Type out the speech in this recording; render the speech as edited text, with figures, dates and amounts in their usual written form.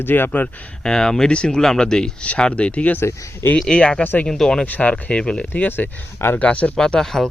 যে আপনার মেডিসিনগুলো আমরা দেই, সার দেই, ঠিক আছে, এই আগাছায় কিন্তু অনেক সার খেয়ে ফেলে, ঠিক আছে। আর গাছের পাতা হালকা।